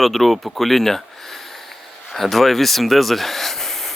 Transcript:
Другого покоління, 2,8 дизель.